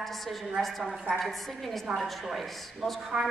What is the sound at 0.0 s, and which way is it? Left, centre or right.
A woman's voice, centre.